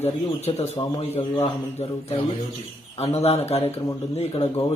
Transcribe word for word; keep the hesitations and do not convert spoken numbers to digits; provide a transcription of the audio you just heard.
జరిగి ఉచిత సామూహిక వివాహం జరుగుతాయి. అన్నదాన కార్యక్రమం ఉంటుంది. ఇక్కడ గో.